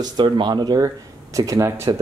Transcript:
This third monitor to connect to